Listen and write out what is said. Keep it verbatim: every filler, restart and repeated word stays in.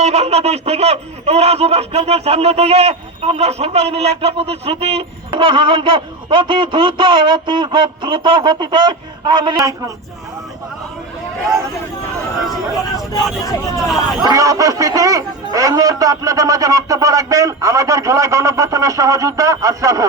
এই বাংলাদেশ থেকে, এই রাজু ভাস্কর্যের সামনে থেকে আমরা সকলে মিলে একটা প্রতিশ্রুতি প্রশাসনকে অতি দ্রুত অতি দ্রুত গতিতে আওয়ামী লীগ। প্রিয় উপস্থিতি, এই মুহূর্তে আপনাদের মাঝে বক্তব্য রাখবেন আমাদের জুলাই গণঅভ্যুত্থানের সহযোদ্ধা আশরাফুল।